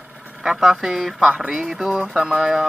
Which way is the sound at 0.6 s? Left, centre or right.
Centre.